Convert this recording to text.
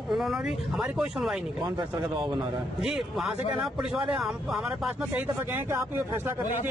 उन्होंने भी हमारी कोई सुनवाई नहीं। कौन फैसला का दबाव बना रहा है? जी, वहाँ से क्या नाम पुलिस वाले हमारे पास में कई दफा गए हैं कि आप ये फैसला कर लीजिए।